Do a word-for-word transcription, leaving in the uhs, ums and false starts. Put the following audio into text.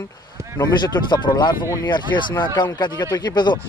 Νομίζετε ότι θα προλάβουν οι αρχές να κάνουν κάτι για το γήπεδο;